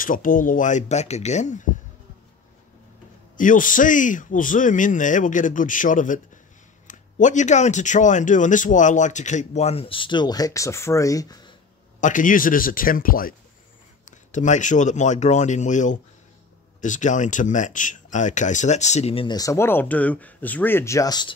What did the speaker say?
Stop all the way back again. You'll see, we'll zoom in there, we'll get a good shot of it. What you're going to try and do, and this is why I like to keep one still hexa free, I can use it as a template to make sure that my grinding wheel is going to match. Okay, so that's sitting in there. So what I'll do is readjust.